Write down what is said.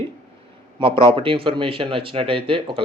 మా property information నచ్చినట్టయితే ఒక